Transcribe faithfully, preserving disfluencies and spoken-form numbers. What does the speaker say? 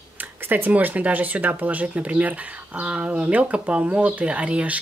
Кстати, можно даже сюда положить, например, мелко помолотые орешки.